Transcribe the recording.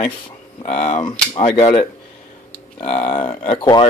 Knife. I got it acquired.